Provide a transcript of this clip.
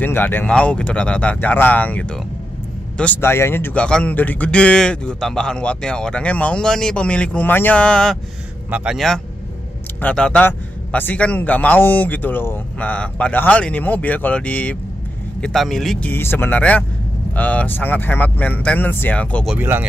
Nggak ada yang mau gitu, rata-rata jarang gitu. Terus dayanya juga kan jadi gede gitu, tambahan wattnya, orangnya mau nggak nih pemilik rumahnya? Makanya rata-rata pasti kan nggak mau gitu loh. Nah, padahal ini mobil kalau kita miliki sebenarnya sangat hemat maintenance ya, kalau gue bilang.